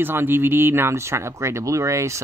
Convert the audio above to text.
On DVD. Now I'm just trying to upgrade to Blu-ray.